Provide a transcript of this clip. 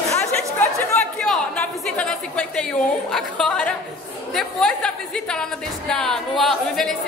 A gente continua aqui, ó, na visita da 51, agora, depois da visita lá no envelhecimento.